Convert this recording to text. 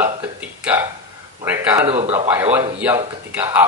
Ketika mereka ada beberapa hewan yang ketika